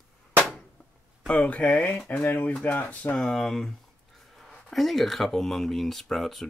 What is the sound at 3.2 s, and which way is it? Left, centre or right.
Speech, centre.